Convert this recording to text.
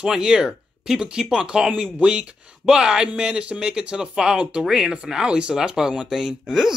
One here. People keep on calling me weak, but I managed to make it to the final three in the finale, so that's probably one thing. And this is